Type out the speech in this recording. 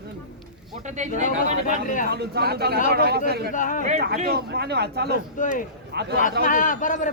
बोटं द्यायची नाही दोघांनी पण. चालू चालू चालू. हात मानव हात चालव. बसतोय. हात हात राहू दे. बरोबर.